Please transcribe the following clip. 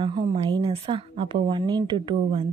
ஆகும்? மைனஸாக. அப்போ 1 இன்ட்டு 2 வந்து.